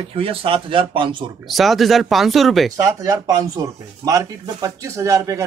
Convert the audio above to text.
रखी हुई है 7,500 रुपये। 7,500 रुपये। 7,500 रुपये। मार्केट में 25,000 रुपये का।